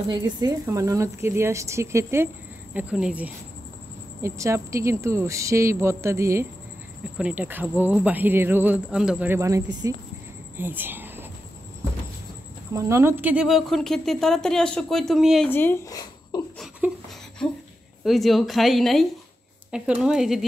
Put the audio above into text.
হয়ে গেছে, আমার ননদকে দিয়ে আসছি খেতে। এখন এই যে এই চাপটি কিন্তু সেই ভর্তা দিয়ে এখন এটা খাবো। বাহিরে রোদ অন্ধকারে বানাইতেছি। এই যে আমার ননদকে দেবো এখন খেতে। তাড়াতাড়ি আসো, কই তুমি? এই যে ওই যে ও খাই নাই এখনো, এই যে।